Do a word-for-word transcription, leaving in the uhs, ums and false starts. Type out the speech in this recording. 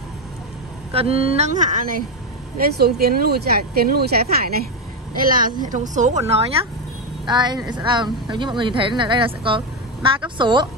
Cần nâng hạ này, lên xuống tiến lùi trái, tiến lùi trái phải này. Đây là hệ thống số của nó nhá. Đây sẽ là nếu như mọi người nhìn thấy là đây là sẽ có ba cấp số.